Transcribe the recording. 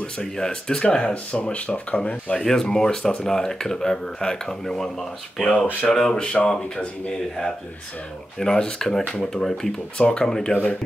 Say yes. This guy has so much stuff coming. Like, he has more stuff than I could have ever had coming in one launch. But, yo, shout out Rashawn because he made it happen. So, you know, I just connect him with the right people. It's all coming together.